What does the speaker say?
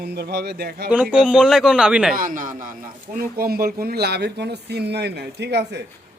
সুন্দরভাবে দেখা। কোনো কম্বল নাই, কোনো নাভি নাই। না না না না, কোনো কম্বল, কোনো লাভের কোনো চিহ্নই নাই, ঠিক আছে।